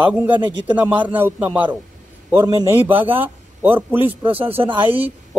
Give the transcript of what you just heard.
भागूंगा नहीं, जितना मारना उतना मारो। और मैं नहीं भागा और पुलिस प्रशासन आई।